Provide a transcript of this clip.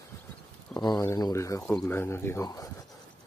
أنا نوريكم معنا اليوم.